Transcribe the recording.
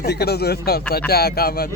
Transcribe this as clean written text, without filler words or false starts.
तिकडंच होता चहा कामात.